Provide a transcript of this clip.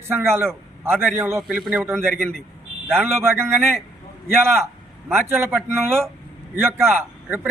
సంఘాలు ఆధ్వర్యంలో పిలుపునివ్వటం జరిగింది. దానిలో భాగంగానే ఇవాళ మాచర్ల పట్టణంలో ఈ యొక్క.